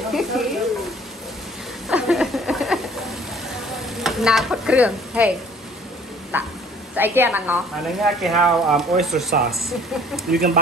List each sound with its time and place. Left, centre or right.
0.1 s speech: centre
1.9 s a sound: centre
4.0 s speech: centre
6.3 s speech: centre
10.3 s speech: right